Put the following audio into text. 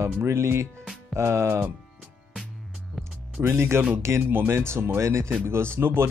really gonna gain momentum or anything, because